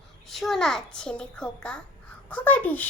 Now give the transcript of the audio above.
সোনার ছেলে খোকা, খোকা।